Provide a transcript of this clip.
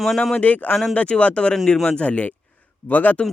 मनामध्ये एक आनंदाचे वातावरण निर्माण झाले आहे. बघा.